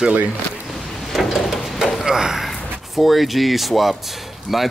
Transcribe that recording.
Silly. 4AG swapped, 9.